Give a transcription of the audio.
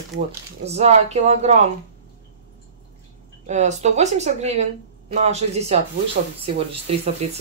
Вот, за килограмм 180 гривен на 60 вышло тут всего лишь 330.